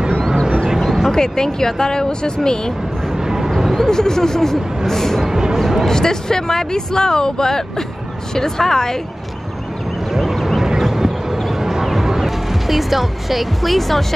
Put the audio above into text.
Okay, thank you. I thought it was just me. This shit might be slow, but shit is high. Please don't shake. Please don't shake.